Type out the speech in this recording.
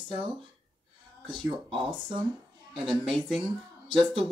Yourself, because you're awesome and amazing just the